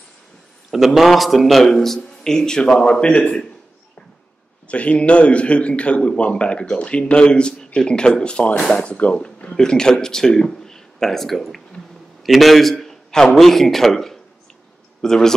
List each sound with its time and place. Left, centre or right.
0.7 s speech: centre; by 3.4 s left
4.6 s a man's voice: left; by 15.3 s centre